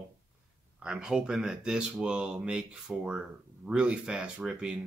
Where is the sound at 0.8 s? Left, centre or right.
Centre.